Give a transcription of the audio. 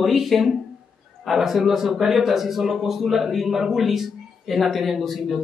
Origen a las células eucariotas, y eso lo postula Lynn Margulis en la teoría endosimbiótica.